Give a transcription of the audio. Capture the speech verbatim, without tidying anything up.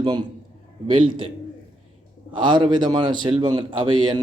செல்வம், wealth. ஆறு விதமான செல்வங்கள் அவை என்ன?